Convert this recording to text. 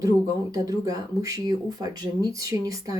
Drugą i ta druga musi jej ufać, że nic się nie stanie.